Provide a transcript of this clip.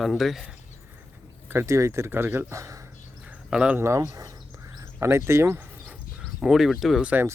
அன்றே கட்டி வைத்திருக்கார்கள். ஆனால் நாம் அனைத்தையும் மூடிவிட்டு விவசாயம்.